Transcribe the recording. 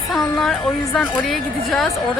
İnsanlar, o yüzden oraya gideceğiz. Orada